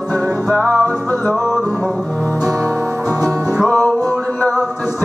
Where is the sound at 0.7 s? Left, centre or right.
Left.